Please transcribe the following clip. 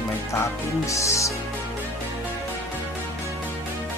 May toppings.